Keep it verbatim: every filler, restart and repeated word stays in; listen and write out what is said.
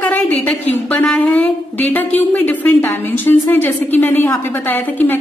करा है, data cube बनाया है। डेटा क्यूब में डिफरेंट डायमेंशंस हैं, जैसे कि मैंने यहाँ पे बताया था कि मैं।